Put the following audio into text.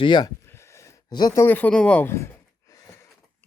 Я зателефонував.